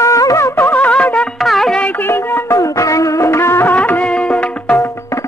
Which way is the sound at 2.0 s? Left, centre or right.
Left.